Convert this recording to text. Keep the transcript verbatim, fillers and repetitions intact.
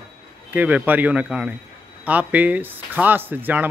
કે વેપારીઓના કારણે. આપે ખાસ જાણવા.